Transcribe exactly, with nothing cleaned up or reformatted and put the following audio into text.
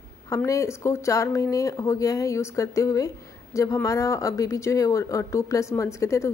हमने इसको चार महीने हो गया है यूज़ करते हुए। जब हमारा बेबी जो है वो two plus months के थे तो।